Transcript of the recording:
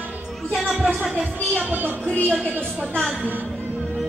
για να προστατευτεί από το κρύο και το σκοτάδι.